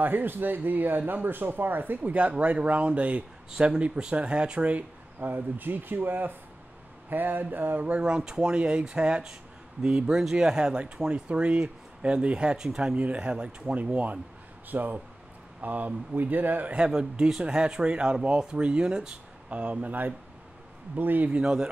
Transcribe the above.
Here's the number so far. I think we got right around a 70% hatch rate. The GQF had right around 20 eggs hatch. The Brinsea had like 23, and the hatching time unit had like 21. So we did have a decent hatch rate out of all three units, and I believe, you know, that